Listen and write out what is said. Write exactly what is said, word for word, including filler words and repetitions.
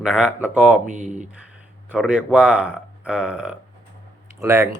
นะฮะแล้วก็มี เขาเรียกว่าเอ่อ แรง